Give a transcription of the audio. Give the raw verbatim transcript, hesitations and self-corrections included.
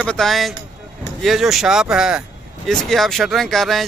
बताएं, ये जो शॉप है इसकी आप शटरिंग कर रहे हैं।